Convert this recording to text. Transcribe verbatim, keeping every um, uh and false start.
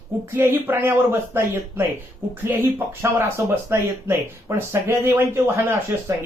कुठल्याही प्राण्यावर बसता येत नाही, कुठल्याही पक्षावर असं बसता येत नाही. पण सगळ्या देवांचे वाहनं असेच सांगितले.